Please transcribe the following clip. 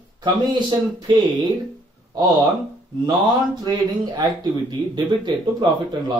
Commission paid on non trading activity debited to profit and loss.